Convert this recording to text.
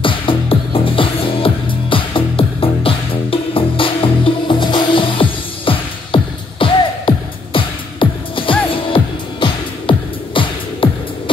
(no speech)